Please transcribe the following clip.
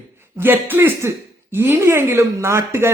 At least ഇനിയെങ്കിലും നാട്ടുകാർ.